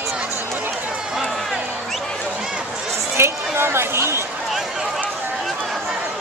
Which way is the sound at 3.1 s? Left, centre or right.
Right.